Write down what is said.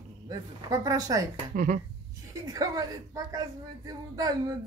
Этот, попрошайка. И говорит, показывает ему, да,